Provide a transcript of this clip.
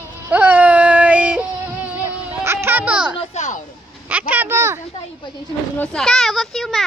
Oi! Acabou. Dinossauro. Acabou. Vai, senta aí pra gente ir no dinossauro. Tá, eu vou filmar.